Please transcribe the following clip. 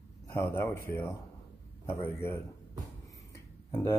How that would feel. Not very good. And then